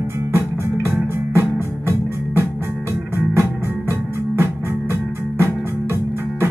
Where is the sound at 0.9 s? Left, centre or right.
Right.